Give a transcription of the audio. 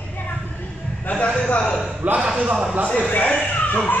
لا تعطي ظهرك. ولا تعطي ظهرك، لا تعطي.